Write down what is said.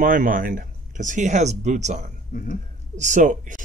My mind, because he has boots on. Mm-hmm. So.